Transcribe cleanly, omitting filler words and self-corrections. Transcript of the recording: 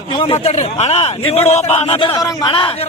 ನೀವ ಮಾತಾಡ್ರಿ. ಅಣ್ಣ, ನೀ ಬಿಡುವಪ್ಪ ಅಣ್ಣ, ಬಿಡು ಅಣ್ಣ.